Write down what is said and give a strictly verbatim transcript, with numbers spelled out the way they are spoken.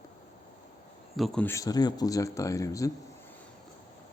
Dokunuşları yapılacak dairemizin.